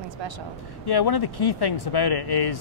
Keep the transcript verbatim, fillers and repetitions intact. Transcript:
Special. Yeah, one of the key things about it is